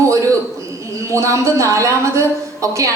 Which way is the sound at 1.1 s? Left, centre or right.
Right.